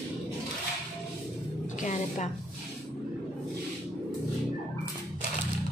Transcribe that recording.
Kaya pa.